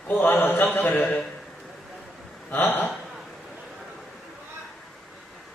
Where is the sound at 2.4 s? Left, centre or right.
Left.